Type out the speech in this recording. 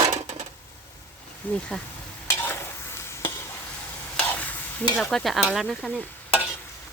นี่ค่ะ นี่เราก็จะเอาแล้วนะคะเนี่ย